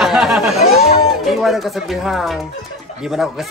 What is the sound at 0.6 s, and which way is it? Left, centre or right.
Chatter, left.